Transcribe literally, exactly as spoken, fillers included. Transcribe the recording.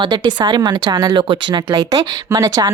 మొదటిసారి మన ఛానల్లోకి వచ్చినట్లయితే మన ఛానల్.